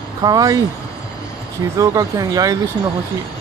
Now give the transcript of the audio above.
かわいい。静岡県焼津市の星。